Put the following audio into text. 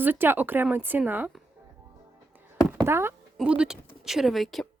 Взуття окрема ціна. Та будуть черевики.